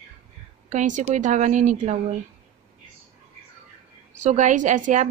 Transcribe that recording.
कहीं से कोई धागा नहीं निकला हुआ है। सो गाइज, ऐसे आप